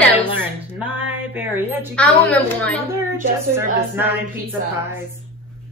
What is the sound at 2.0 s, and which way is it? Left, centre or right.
Speech, centre.